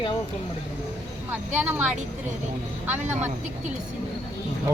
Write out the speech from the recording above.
ಯಾವಾಗ ಫೋನ್ ಮಾಡಿದ್ರು? ಮಧ್ಯಾಹ್ನ ಮಾಡಿದ್ರು ರೀ. ಆಮೇಲೆ ನಮ್ಮ ಅತ್ತಿಗೆ ತಿಳಿಸಿದ್ರು.